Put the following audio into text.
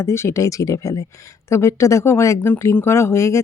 সেটাই ছিঁড়ে ফেলে। তো বেডটা দেখো আমার একদম ক্লিন করা হয়ে গেছে।